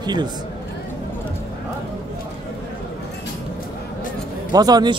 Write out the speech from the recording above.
Plus. Bozor nechi?